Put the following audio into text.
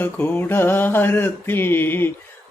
കൂടാരത്തിൽ.